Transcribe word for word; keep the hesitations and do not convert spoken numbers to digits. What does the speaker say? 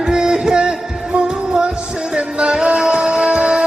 위해 무엇을 했나.